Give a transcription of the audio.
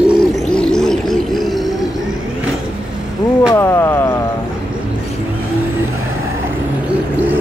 우와.